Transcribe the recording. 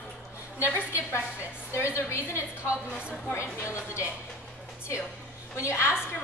Never skip breakfast. There is a reason it's called the most important meal of the day. 2. When you ask your